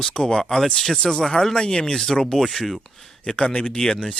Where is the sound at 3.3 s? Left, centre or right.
Left.